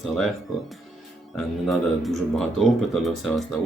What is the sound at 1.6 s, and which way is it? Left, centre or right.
Speech, centre.